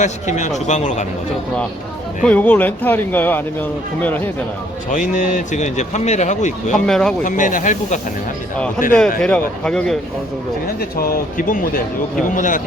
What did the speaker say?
시키면 주방으로 가는 거죠. 그렇구나. 네. 그럼 요거 렌탈인가요? 아니면 구매를 해야 되나요? 저희는 지금 이제 판매를 하고 있고요. 판매를 하고 있고. 판매는 할부가 가능합니다. 아, 한 대 대략 가격이 어느 정도? 지금 현재 저 기본 모델, 요 기본 모델 같은